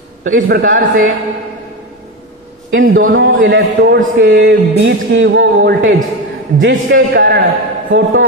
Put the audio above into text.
तो इस प्रकार से इन दोनों इलेक्ट्रोड्स के बीच की वो वोल्टेज जिसके कारण फोटो।